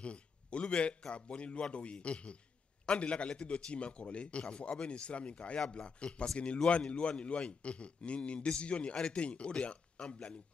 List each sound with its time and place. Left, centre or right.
0.0 s a man's voice: left